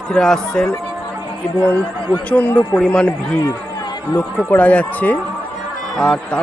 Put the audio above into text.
আসছেন এবং প্রচণ্ড পরিমাণ ভিড় লক্ষ্য করা যাচ্ছে। আর তার।